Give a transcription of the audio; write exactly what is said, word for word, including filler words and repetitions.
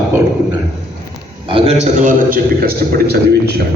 కాపాడుకున్నాడు. బాగా చదవాలని చెప్పి కష్టపడి చదివించాడు.